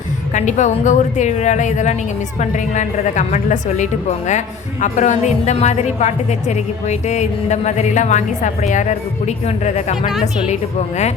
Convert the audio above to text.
கண்டிப்பாக உங்கள் ஊர் திருவிழாவில் இதெல்லாம் நீங்கள் மிஸ் பண்ணுறீங்களான்றதை கமெண்ட்டில் சொல்லிட்டு போங்க. அப்புறம் வந்து இந்த மாதிரி பாட்டு கச்சேரிக்கு போயிட்டு இந்த மாதிரிலாம் வாங்கி சாப்பிட யார் யாருக்கு பிடிக்குன்றதை கமெண்ட்டில் சொல்லிட்டு போங்க.